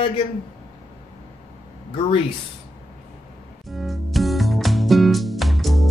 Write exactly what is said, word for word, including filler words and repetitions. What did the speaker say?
Grease.